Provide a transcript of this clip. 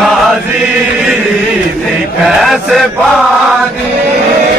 गाजी कैसे पानी।